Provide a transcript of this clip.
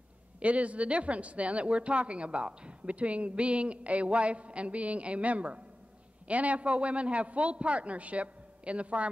It is the difference, then, that we're talking about between being a wife and being a member. NFO women have full partnership in the farm.